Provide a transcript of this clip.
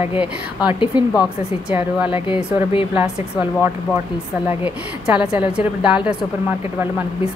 అలాగే tiffin boxes ఇచ్చారు. అలాగే సురభి ప్లాస్టిక్స్ వాళ్ళు వాటర్ బాటిల్స్, అలాగే చాలా చాలా వచ్చారు. ఇప్పుడు డాల్డా సూపర్ మార్కెట్ వాళ్ళు మనకి.